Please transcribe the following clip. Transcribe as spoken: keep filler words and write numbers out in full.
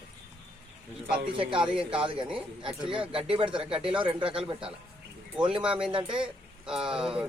ఈ పత్తి చెక్క అది ఏం కాదు కానీ యాక్చువల్గా గడ్డి పెడతారు. గడ్డిలో రెండు రకాలు పెట్టాలి. ఓన్లీ మనం ఏంటంటే ఆ,